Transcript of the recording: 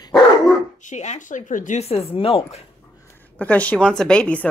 She actually produces milk because she wants a baby so